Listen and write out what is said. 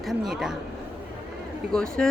합니다. 이곳은.